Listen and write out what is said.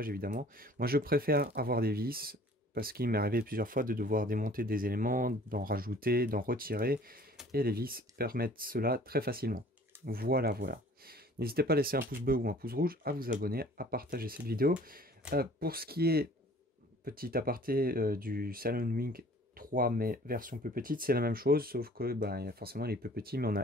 Évidemment. Moi, je préfère avoir des vis parce qu'il m'est arrivé plusieurs fois de devoir démonter des éléments, d'en rajouter, d'en retirer, et les vis permettent cela très facilement. Voilà, voilà. N'hésitez pas à laisser un pouce bleu ou un pouce rouge, à vous abonner, à partager cette vidéo. Pour ce qui est, petit aparté, du Salon Wing 3, mais version plus petite, c'est la même chose, sauf que bah, forcément il est plus petit, mais on a